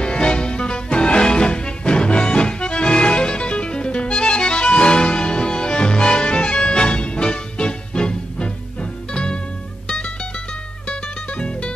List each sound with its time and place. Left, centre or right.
0.0 s music: left
10.9 s music: left